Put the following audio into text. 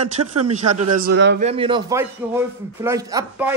einen Tipp für mich hat oder so, da wäre mir noch weit geholfen. Vielleicht abbeißen.